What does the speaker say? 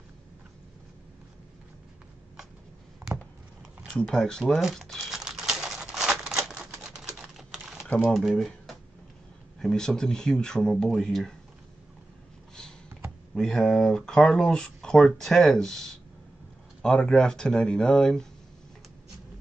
Two packs left. Come on, baby. Give me something huge from a boy here. We have Carlos Cortez, autographed to 99.